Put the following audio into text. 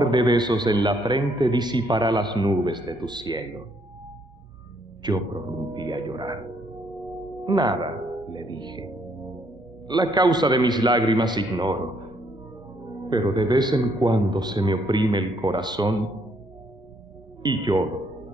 De besos en la frente disipará las nubes de tu cielo. Yo prorrumpí a llorar. Nada, le dije. La causa de mis lágrimas ignoro, pero de vez en cuando se me oprime el corazón y lloro.